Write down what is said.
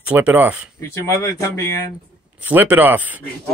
Flip it off. Y su madre también. Flip it off.